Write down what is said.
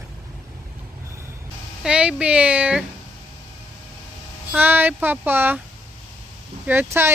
Hey, Bear. Hi, Papa. You're tired.